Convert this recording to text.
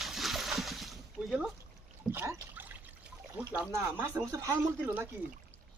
কই গেল? হ্যাঁ, বুঝলাম না, মাছে মাছে ফালমূল দিল নাকি?